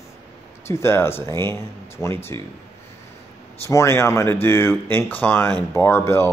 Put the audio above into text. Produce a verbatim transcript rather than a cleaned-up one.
two thousand twenty-two. This morning I'm gonna do incline barbell.